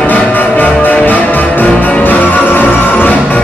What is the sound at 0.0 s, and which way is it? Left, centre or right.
Music, left.